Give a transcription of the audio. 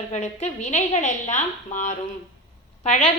வினைகள் எல்லாம் மாறும். பழ.